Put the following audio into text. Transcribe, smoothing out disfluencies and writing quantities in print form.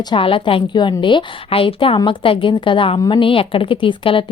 చాలా thank you అండి. అయితే అమ్మకి తగ్గింది కదా, అమ్మని ఎక్కడికి తీసుకెళ్ళట్లేదు.